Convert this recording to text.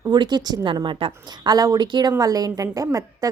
ఉడికిచ్చిందనమాట. అలా ఉడికియడం వల్ల ఏంటంటే మెత్తగా.